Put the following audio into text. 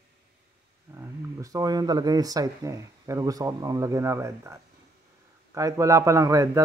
Gusto ko yun talaga yung sight niya eh. Pero gusto ko lang lagyan ng red dot. Kahit wala pa lang red dot.